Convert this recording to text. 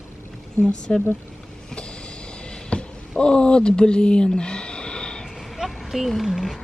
На себе. От, блін. Ти.